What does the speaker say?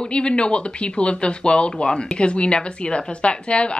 Don't even know what the people of this world want because we never see their perspective.